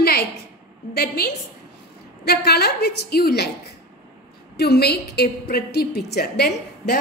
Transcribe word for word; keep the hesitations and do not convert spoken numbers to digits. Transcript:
Like, that means the color which you like to make a pretty picture. Then the